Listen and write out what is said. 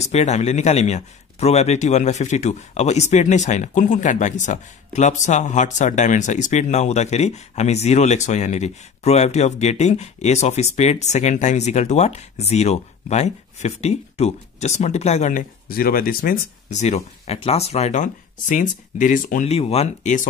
Spade हामीले निकाल्यौँ यहाँ, probability 1/52। अब स्पेड नै छैन, कुन कुन कार्ड बाँकी छ? क्लब छ, हार्ट छ, डायमन्ड छ। स्पेड नहुँदाखेरि हामी 0 लेख्छौँ यहाँनिर। Probability of getting ace of spade second time is equal to what? 0 by 52। Just multiply गर्ने, 0 by this means 0। At last write down, since there is only one ace.